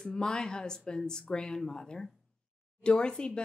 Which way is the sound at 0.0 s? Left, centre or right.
Centre.